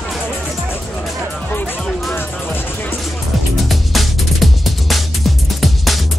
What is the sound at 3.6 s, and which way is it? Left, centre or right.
Music, centre.